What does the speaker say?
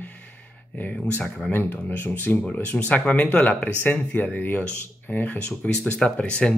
Un sacramento, no es un símbolo, es un sacramento de la presencia de Dios. Jesucristo está presente.